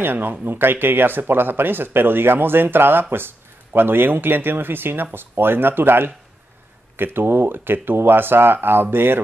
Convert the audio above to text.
No, nunca hay que guiarse por las apariencias, pero digamos de entrada, pues cuando llega un cliente a mi oficina, pues o es natural que tú vas a ver.